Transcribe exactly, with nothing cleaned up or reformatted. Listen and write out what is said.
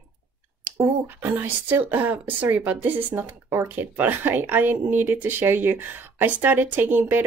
Oh, and I still, uh, sorry, but this is not orchid, but I, I needed to show you. I started taking better.